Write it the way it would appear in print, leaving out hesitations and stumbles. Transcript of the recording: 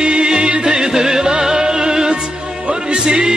թե տված, որպեսզի։